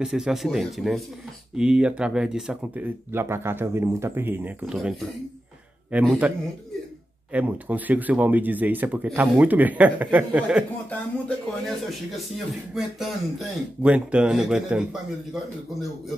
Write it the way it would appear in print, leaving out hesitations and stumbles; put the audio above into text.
Esse acidente, né? E através disso, lá pra cá tá vendo muito aperreio, né? Que eu tô vendo. É muita. Muito mesmo. É muito. Quando chega o seu Valmir dizer isso é porque tá muito mesmo. É porque eu não gosto de contar muita coisa, né? Se eu chego assim, eu fico aguentando, não tem? Aguentando, aguentando. Família, digo, olha, quando eu